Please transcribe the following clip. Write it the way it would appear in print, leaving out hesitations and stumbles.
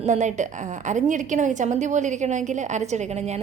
നന്നായിട്ട് അരഞ്ഞിരിക്കണമെങ്കിൽ, ചമ്മന്തി പോലെ ഇരിക്കണമെങ്കിൽ അരച്ചെടുക്കണം. ഞാൻ.